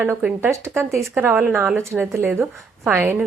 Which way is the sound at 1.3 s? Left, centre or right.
Right.